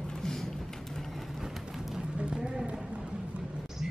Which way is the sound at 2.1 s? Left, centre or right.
Right.